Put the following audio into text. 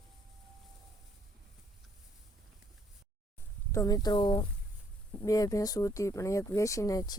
તો મિત્રો, બે ભેંસું હતી પણ એક વેચી નાખી.